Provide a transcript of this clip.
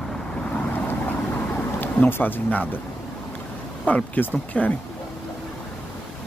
Não fazem nada. Claro, porque eles não querem.